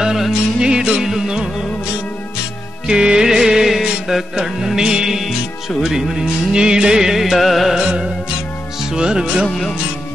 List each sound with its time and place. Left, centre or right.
0.0 s music: centre
7.7 s music: centre